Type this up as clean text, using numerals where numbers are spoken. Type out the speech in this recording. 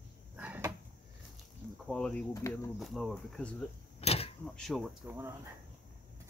And the quality will be a little bit lower because of it. I'm not sure what's going on.